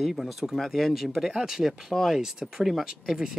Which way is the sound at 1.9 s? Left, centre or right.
Centre.